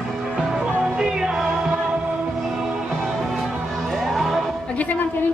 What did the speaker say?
Aquí se mantienen.